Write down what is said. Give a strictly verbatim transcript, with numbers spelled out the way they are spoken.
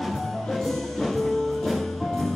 (no speech)